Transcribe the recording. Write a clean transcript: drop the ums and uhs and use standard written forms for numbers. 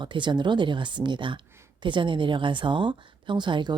대전으로 내려갔습니다. 대전에 내려가서 평소 알고